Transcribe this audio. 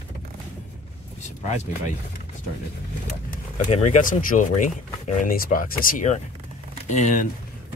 You surprised me by starting it. Okay, Marie got some jewelry. They're in these boxes here. And